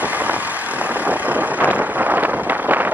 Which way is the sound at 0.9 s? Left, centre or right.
Right.